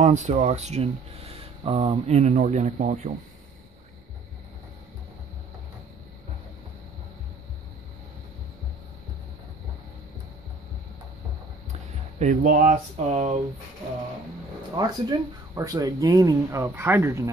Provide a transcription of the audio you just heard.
Bonds to oxygen in an organic molecule. A loss of oxygen, or actually a gaining of hydrogen.